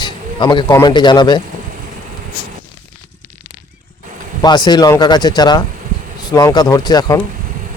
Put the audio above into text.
আমাকে কমেন্টে জানাবে। পাশেই লঙ্কা গাছের চারা, লঙ্কা ধরছে এখন।